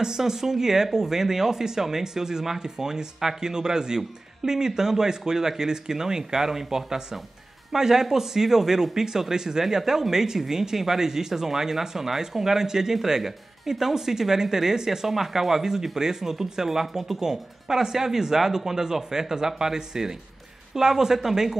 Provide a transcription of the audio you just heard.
Samsung e Apple vendem oficialmente seus smartphones aqui no Brasil, limitando a escolha daqueles que não encaram importação. Mas já é possível ver o Pixel 3 XL e até o Mate 20 em varejistas online nacionais com garantia de entrega. Então, se tiver interesse, é só marcar o aviso de preço no tudocelular.com para ser avisado quando as ofertas aparecerem. Lá você também